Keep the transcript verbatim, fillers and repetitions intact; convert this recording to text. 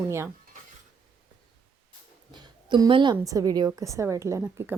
या. तुम्हाला आमचा व्हिडिओ कसा वाटला नक्की.